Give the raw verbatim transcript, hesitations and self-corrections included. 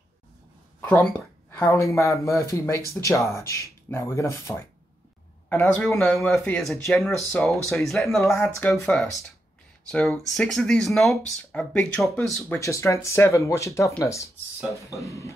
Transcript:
Crump, Howling Mad Murphy makes the charge. Now we're gonna fight. And as we all know, Murphy is a generous soul, so he's letting the lads go first. So six of these knobs have big choppers, which are strength seven. What's your toughness? Seven.